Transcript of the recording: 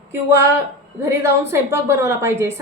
किंवा घरी जाऊन स्वयंपाक बनवला पाहिजे.